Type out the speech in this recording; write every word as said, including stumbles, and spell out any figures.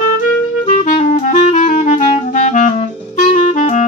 (no speech)